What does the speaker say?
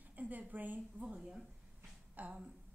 In the brain volume.